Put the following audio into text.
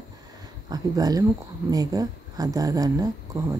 අපි බලමුකෝ මේක හදාගන්න කොහොමද.